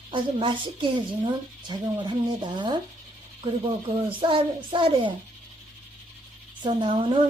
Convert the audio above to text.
아주 맛있게 해주는 작용을 합니다. 그리고 그 쌀에서 나오는